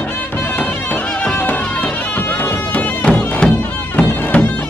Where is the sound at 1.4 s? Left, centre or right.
Left.